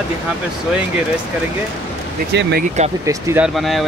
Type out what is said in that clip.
यहाँ पे सोएंगे, रेस्ट करेंगे। देखिए मैगी काफ़ी टेस्टीदार बनाया हुआ।